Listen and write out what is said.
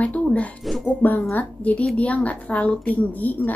Itu udah cukup banget, jadi dia nggak terlalu tinggi, nggak.